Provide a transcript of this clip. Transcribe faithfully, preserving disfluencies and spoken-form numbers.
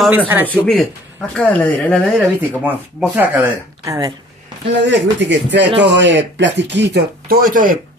Una solución. Mire, acá la heladera, la heladera, viste, como mostrá acá la heladera. A ver. La heladera que viste que trae No. todo eh, plastiquito, todo esto es.